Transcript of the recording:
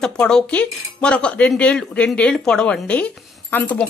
పొడవుకి మరొక రెండేళ్ళు పొడవు అండి. అంత.